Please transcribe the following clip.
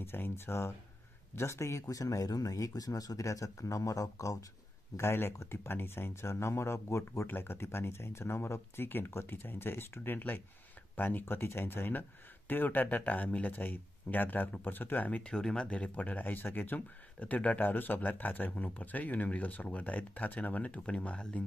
चाहिन्छ। जस्तै यही क्वेसनमा हेरौँ न, यही क्वेसनमा सोधिरहेछ number of couch, गाईलाई कति पानी चाहिन्छ, number of goat, गोटलाई कति पानी चाहिन्छ, number of chicken कति चाहिन्छ, स्टुडेन्टलाई पानी कति चाहिन्छ हैन। त्यो एउटा डाटा हामीले चाहिँ याद राख्नुपर्छ। त्यो हामी थ्योरीमा धेरै पढेर आइसकेछौँ र त्यो डाटाहरू सबलाई थाहा चाहिँ हुनुपर्छ यो न्युमेरिकल सल्भ गर्दा। यदि थाहा छैन भने त्यो पनि म हालिदिन्छु।